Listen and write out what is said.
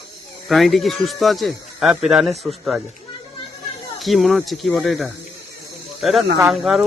প্রাণীটি কি সুস্থ আছে? হ্যাঁ, প্রাণী সুস্থ আছে। কি মনে হচ্ছে, কি বটে এটা? এটা কাঙ্গারু।